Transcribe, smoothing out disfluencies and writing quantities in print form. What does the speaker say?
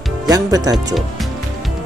yang bertajuk.